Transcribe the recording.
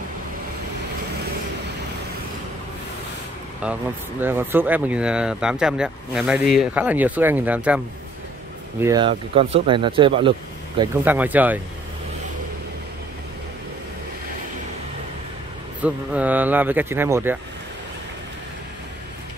Con súp F1800 đấy ạ. Ngày hôm nay đi khá là nhiều súp F1800 vì cái con súp này nó chơi bạo lực, cảnh không tăng ngoài trời. Súp la W921 đấy ạ.